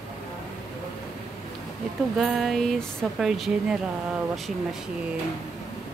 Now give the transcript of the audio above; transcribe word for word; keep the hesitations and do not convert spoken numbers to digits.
Ito guys, Super General washing machine.